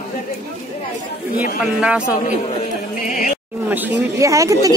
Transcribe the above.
ये 1500 की मशीन। ये है कितने की?